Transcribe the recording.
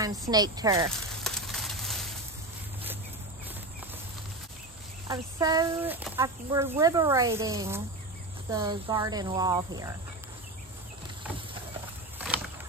Snaked her. We're liberating the garden wall here.